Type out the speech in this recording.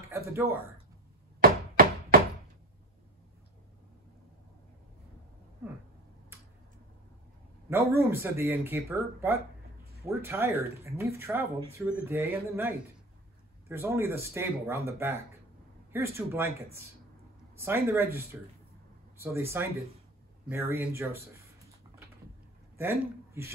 At the door. No room, said the innkeeper, but we're tired and we've traveled through the day and the night. There's only the stable round the back. Here's two blankets. Sign the register. So they signed it, Mary and Joseph. Then he